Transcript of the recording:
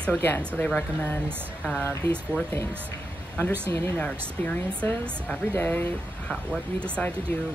So again, they recommend these four things. Understanding our experiences every day, what we decide to do.